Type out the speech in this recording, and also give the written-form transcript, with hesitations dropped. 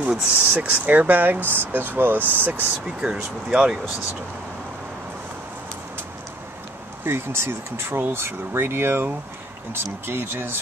With 6 airbags as well as 6 speakers with the audio system. Here you can see the controls for the radio and some gauges.